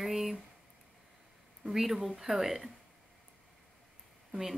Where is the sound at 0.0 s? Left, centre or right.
Centre.